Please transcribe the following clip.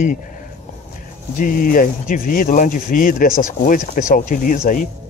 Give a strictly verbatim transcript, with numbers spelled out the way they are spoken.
De, de vidro, lã de vidro, essas coisas que o pessoal utiliza aí.